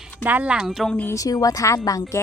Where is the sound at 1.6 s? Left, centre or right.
Left.